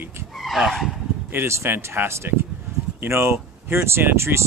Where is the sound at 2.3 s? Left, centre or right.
Right.